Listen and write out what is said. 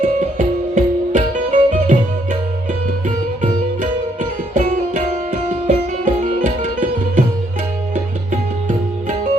(no speech)